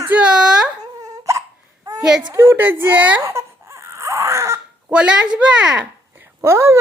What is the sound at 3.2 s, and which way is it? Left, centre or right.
Baby cry, right.